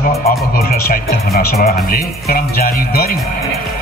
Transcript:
अब गोर्खा साहित्य महासभा हामीले क्रम जारी गर्यौँ।